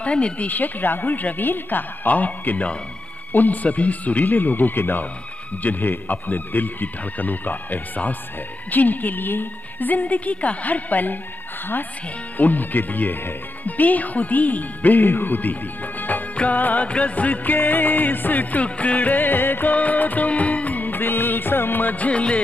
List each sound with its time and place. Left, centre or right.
0.0 s speech: left
0.5 s music: left
12.4 s music: left
19.7 s music of bollywood: left